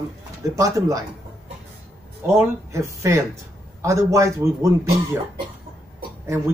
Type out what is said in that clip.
The bottom line, all have failed. Otherwise, we wouldn't be here. And we